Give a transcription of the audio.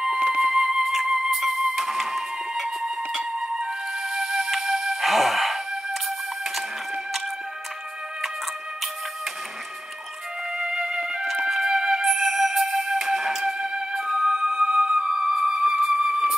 (no speech)